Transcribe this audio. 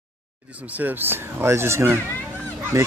Do some sit-ups. Elijah's just gonna make